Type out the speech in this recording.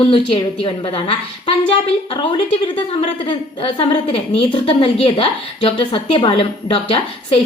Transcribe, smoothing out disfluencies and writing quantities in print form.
379 ആണ്. പഞ്ചാബിൽ റൗലറ്റ് വിരുദ്ധ സമരത്തിന് നേതൃത്വം നൽകിയത് ഡോക്ടർ സത്യപാലും ഡോക്ടർ